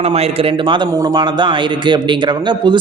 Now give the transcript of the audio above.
ஆயிருக்கு, 2 மாதம் 3 மாதம் தான் ஆயிருக்கு அப்படிங்கிறவங்க புதுசு.